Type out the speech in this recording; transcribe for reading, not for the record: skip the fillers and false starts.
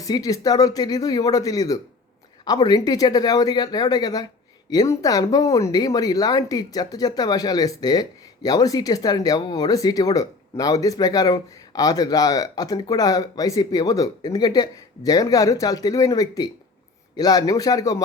Seat ఇస్తాడో తెలీదు, ఇవ్వడో తెలీదు. అప్పుడు రెంటి చెడ్డ రేవడే కదా. ఎంత అనుభవం ఉండి మరి ఇలాంటి చెత్త చెత్త వేషాలు వేస్తే ఎవరు సీట్ ఇస్తారండి? ఎవడు సీట్ ఇవ్వడు. నా ఉద్దేశ ప్రకారం అతనికి కూడా వైసీపీ ఇవ్వదు. ఎందుకంటే జగన్ గారు చాలా తెలివైన వ్యక్తి. ఇలా నిమిషానికి.